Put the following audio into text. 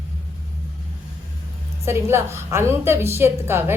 சரிங்களா? அந்த விஷயத்துக்காக.